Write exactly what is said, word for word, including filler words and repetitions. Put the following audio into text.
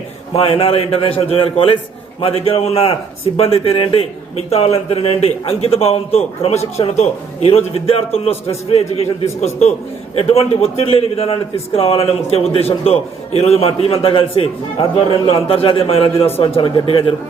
మా NRI international junior college మా దగ్గర ఉన్న సిబ్బంది అయితేనేంటి, మిగతా వాళ్ళైతేనేంటి, అంకిత భావంతో, క్రమశిక్షణతో ఈరోజు విద్యార్థుల్లో stress free education తీసుకొస్తూ ఎటువంటి ఒత్తిడి లేని విధానాన్ని తీసుకురావాలనే ముఖ్య ఉద్దేశంతో ఈరోజు మా టీం అంతా కలిసి ఆధ్వర్యంలో అంతర్జాతీయ మహిళా దినోత్సవం చాలా గట్టిగా జరుపు.